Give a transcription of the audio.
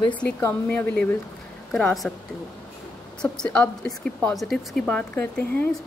Obviously कम में available करा सकते हो। सबसे अब इसकी पॉजिटिव्स की बात करते हैं।